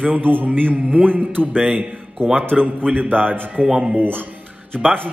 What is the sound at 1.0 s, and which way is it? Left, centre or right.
A man's voice, right.